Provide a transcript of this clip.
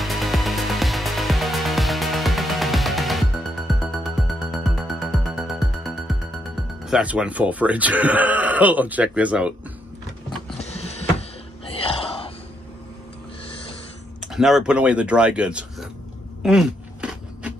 That's one full fridge. Oh, check this out. Yeah. Now we're putting away the dry goods.